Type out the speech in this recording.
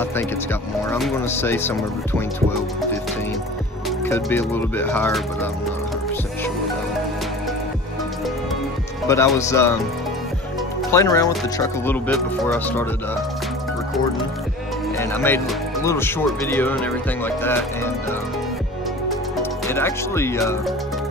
I think it's got more. I'm going to say somewhere between 12 and 15. Could be a little bit higher, but I'm not 100% sure about it. But I was playing around with the truck a little bit before I started recording, and I made a little short video and everything like that, and it actually